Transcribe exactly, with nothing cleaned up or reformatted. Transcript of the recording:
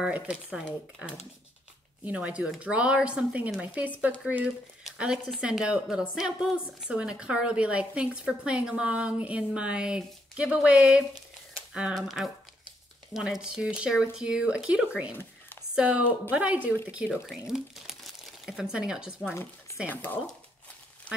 If it's like, um, you know, I do a draw or something in my Facebook group, I like to send out little samples. So in a card, I'll be like, thanks for playing along in my giveaway. Um, I wanted to share with you a keto cream. So what I do with the keto cream, if I'm sending out just one sample, I